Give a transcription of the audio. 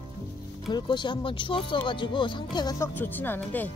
겨울꽃이 한번 추웠어가지고 상태가 썩 좋진 않은데.